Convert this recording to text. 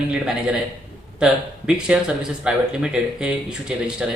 Lead manager आहेत, तर big share services private limited हे इश्यूचे रजिस्टर आहेत.